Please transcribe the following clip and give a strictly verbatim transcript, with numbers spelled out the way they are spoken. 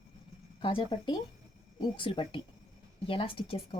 కాజా పట్టి, ఊక్సులు పట్టి ఎలా స్టిచ్ చేసుకోవాలి.